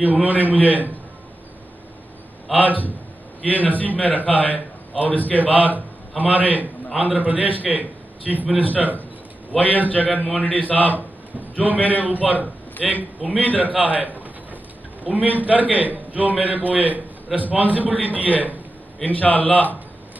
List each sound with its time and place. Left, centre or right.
0.0 s a man's voice: right
2.5 s a man's voice: right
3.4 s a man's voice: left
5.7 s a man's voice: right
9.6 s a man's voice: left
12.0 s a man's voice: right
12.8 s a man's voice: centre
13.5 s a man's voice: right
19.0 s a man's voice: left